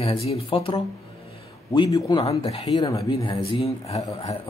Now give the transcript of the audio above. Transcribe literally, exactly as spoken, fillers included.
هذه الفترة، وبيكون عندك حيرة ما بين هذين.